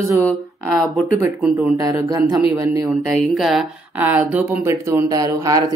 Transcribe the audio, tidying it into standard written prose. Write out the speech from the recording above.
రోజు బొట్టు పెట్టుకుంటూ ఉంటారు, గంధం ఇవన్నీ ఉంటాయి. ఇంకా ధూపం పెడుతూ ఉంటారు, హారతి.